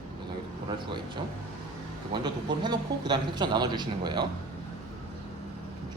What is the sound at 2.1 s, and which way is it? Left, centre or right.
Speech, centre.